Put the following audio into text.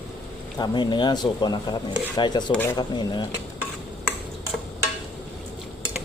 ทำให้เนื้อสุกก่อนนะครับนี่ใกล้จะสุกแล้วครับนี่เนื้อ